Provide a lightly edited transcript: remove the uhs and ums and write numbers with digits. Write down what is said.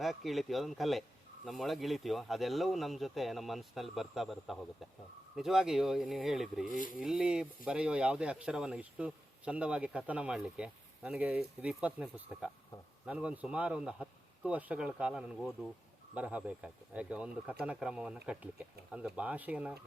ಬರಹಕ್ಕೆ ಇಳಿತೀವೋ, ಅದೊಂದು ಕಲೆ ನಮ್ಮೊಳಗೆ ಇಳಿತೀವೋ, ಅದೆಲ್ಲವೂ ನಮ್ಮ ಜೊತೆ ನಮ್ಮ ಮನಸ್ಸಿನಲ್ಲಿ ಬರ್ತಾ ಬರ್ತಾ ಹೋಗುತ್ತೆ. ನಿಜವಾಗಿಯೂ ನೀವು ಹೇಳಿದ್ರಿ, ಇಲ್ಲಿ ಬರೆಯುವ ಯಾವುದೇ ಅಕ್ಷರವನ್ನು ಇಷ್ಟು ಚಂದವಾಗಿ ಕಥನ ಮಾಡಲಿಕ್ಕೆ ನನಗೆ ಇದು 20ನೇ ಪುಸ್ತಕ. ನನಗೊಂದು ಸುಮಾರು ಒಂದು 10 ವರ್ಷಗಳ ಕಾಲ ನನಗೆ ಓದು ಬರಹ ಬೇಕಾಯಿತು. ಯಾಕೆ ಒಂದು ಕಥನ ಕ್ರಮವನ್ನು ಕಟ್ಟಲಿಕ್ಕೆ, ಅಂದರೆ ಭಾಷೆಯನ್ನು.